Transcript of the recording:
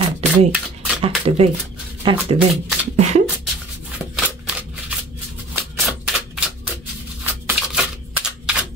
Activate, activate, activate.